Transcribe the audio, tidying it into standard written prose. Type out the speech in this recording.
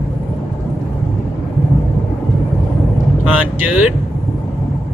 Huh, dude?